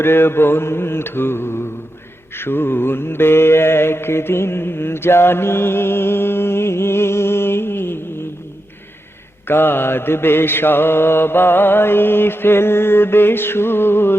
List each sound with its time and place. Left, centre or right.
0.0 s mantra: left
9.5 s mantra: left